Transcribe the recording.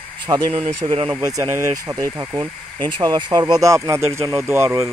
স্বাধীন 1992 চ্যানেলের সাথেই থাকুন। ইনশাআল্লাহ সর্বদা আপনাদের জন্য দোয়া রইল।